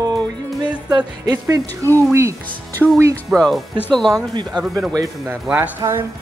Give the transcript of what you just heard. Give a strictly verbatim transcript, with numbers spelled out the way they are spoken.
You missed us. It's been two weeks. Two weeks, bro. This is the longest we've ever been away from them. Last time,